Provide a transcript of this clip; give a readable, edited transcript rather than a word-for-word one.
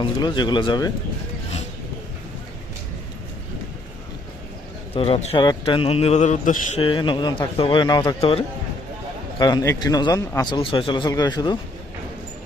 লঞ্চগুলো যেগুলো যাবে। তো রাত 8:30টায় নন্দীবাজারের উদ্দেশ্যে নৌযান থাকতে পারে, নাও থাকতে পারে, কারণ একটি নৌযান আঁচল 6 চলাচল করে শুধু।